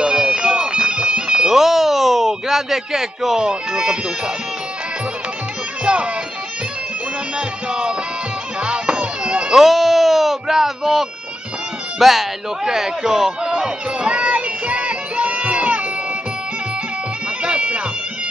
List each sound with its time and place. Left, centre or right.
0.0 s bagpipes: centre
1.5 s speech: centre
5.9 s music: right
7.3 s music: right
8.5 s bagpipes: right
9.6 s a sound: centre
12.0 s speech: centre
12.6 s a sound: centre; by 15.8 s right
17.4 s bagpipes: right